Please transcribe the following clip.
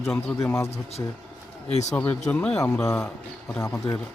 যন্ত্র দিয়ে মাছ ধরছে, এইসবের জন্যই আমরা মানে আমাদের।